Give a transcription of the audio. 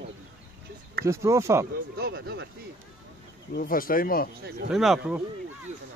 Če profa? Dobar, dobar, ti. Profa, šta ima? Šta ima profa?